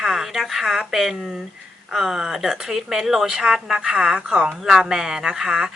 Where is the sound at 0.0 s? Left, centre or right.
Centre.